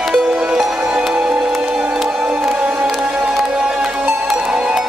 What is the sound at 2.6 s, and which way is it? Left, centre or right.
Music, right.